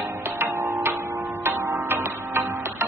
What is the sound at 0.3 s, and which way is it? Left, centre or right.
Music, right.